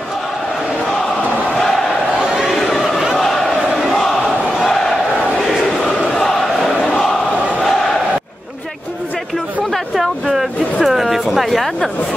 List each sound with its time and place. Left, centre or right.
2.3 s chatter: centre
3.2 s battle cry: centre
5.9 s a sound: left
6.1 s crowd: centre
6.9 s crowd: centre
10.2 s a sound: centre